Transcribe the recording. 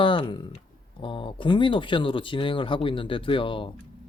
국민 옵션으로 진행을 하고 있는데도요.